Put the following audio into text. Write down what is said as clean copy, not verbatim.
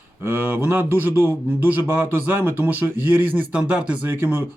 Вона дуже багато займе, тому що є різні стандарти, за якими.